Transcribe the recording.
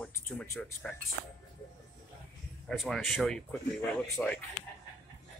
Too much to expect. I just want to show you quickly what it looks like.